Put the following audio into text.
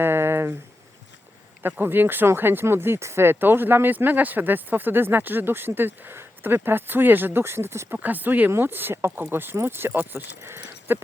Taką większą chęć modlitwy. To już dla mnie jest mega świadectwo. Wtedy znaczy, że Duch Święty w tobie pracuje, że Duch Święty coś pokazuje, módl się o kogoś, módl się o coś. Te